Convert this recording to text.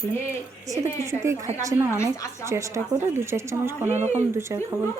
সে তো কিছুতেই খাচ্ছে না। অনেক চেষ্টা করে 2-4 চামচ কোনো রকম 2-4 খাবল।